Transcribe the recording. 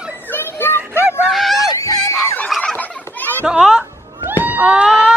Hi, Brian! Oh! Oh!